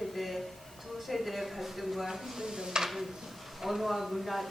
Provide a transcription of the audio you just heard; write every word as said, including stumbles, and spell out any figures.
세대, 두 세대의 갈등과 힘든 점들은 언어와 문화.